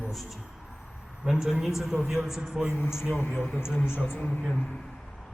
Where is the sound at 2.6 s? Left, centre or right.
Left.